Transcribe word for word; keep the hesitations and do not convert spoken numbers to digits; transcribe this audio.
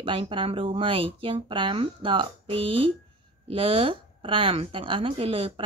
បែងប្រាំរួមហើយ ជាងប្រាំដកពីរលើប្រាំ ទាំងអស់ហ្នឹងគឺលើ